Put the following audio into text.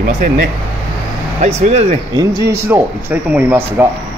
ませんね。はい、それではですね、エンジン始動いきたいと思いますが、